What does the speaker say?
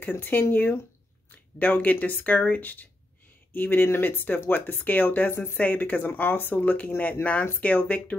Continue. Don't get discouraged, even in the midst of what the scale doesn't say, because I'm also looking at non-scale victory.